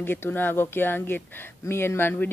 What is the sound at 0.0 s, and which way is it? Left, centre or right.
Speech, left.